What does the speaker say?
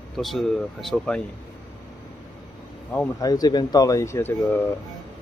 都是很受欢迎。然后我们还有这边到了一些这个。